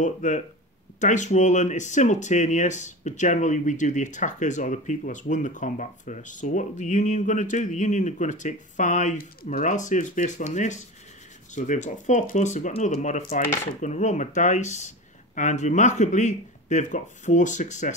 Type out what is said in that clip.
The dice rolling is simultaneous, but generally we do the attackers or the people that's won the combat first. So what are the Union going to do? The Union are going to take 5 morale saves based on this. So they've got 4+, they've got no other modifiers, so I'm going to roll my dice, and remarkably, they've got 4 successes.